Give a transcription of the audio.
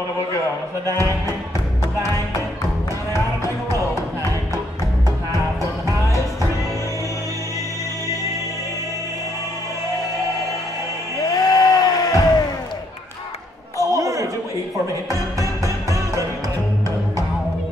Son of a gun. I said, dang me, dang me, honey, I ought to take a rope and hang me high from the highest tree. Yeah! Oh, woman, would you wait for me?